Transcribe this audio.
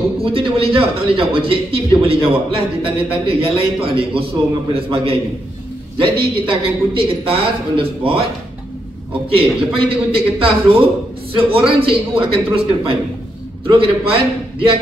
Buku tu dia boleh jawab, tak boleh jawab. Objektif dia boleh jawab lah, dia tanda-tanda. Yang lain tu ada yang kosong apa dan sebagainya. Jadi kita akan kutip kertas on the spot. Okey, lepas kita kutip kertas tu, seorang cikgu akan terus ke depan. Terus ke depan, dia.